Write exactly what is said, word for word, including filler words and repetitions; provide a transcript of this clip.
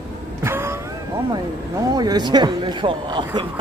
No, my, no, yo decía, el.